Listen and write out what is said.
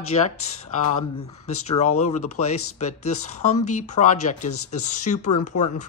Mr. All Over the Place, but this Humvee project is super important.